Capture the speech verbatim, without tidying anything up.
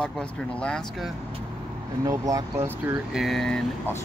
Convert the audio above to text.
Blockbuster in Alaska and no Blockbuster in Australia.